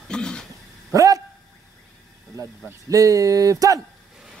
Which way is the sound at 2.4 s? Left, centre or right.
Right.